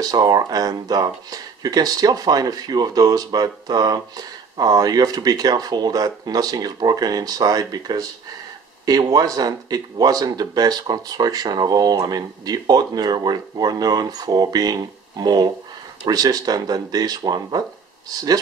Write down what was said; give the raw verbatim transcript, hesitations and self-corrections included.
S R, and uh, you can still find a few of those, but uh, uh, you have to be careful that nothing is broken inside, because it wasn't it wasn't the best construction of all. I mean, the Odhner were, were known for being more resistant than this one, but this